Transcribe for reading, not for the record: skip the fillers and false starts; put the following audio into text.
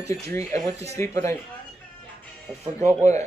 To dream. I went to sleep and I forgot what.